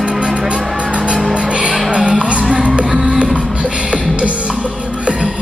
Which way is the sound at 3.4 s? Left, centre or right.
Right.